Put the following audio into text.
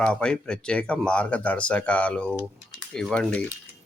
ప్రత్యేక మార్గదర్శకాలు ఇవ్వండి.